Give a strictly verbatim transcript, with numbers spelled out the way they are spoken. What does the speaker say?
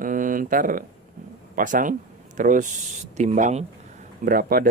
Ntar pasang terus timbang berapa.